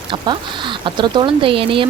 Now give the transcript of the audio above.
അപ്പം അത്രത്തോളം ദയനീയം.